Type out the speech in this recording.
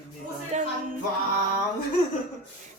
짠. 빵.